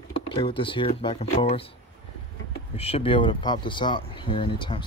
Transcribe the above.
Play with this here back and forth. We should be able to pop this out here anytime.